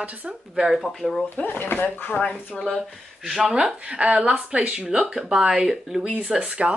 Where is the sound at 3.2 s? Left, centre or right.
Centre.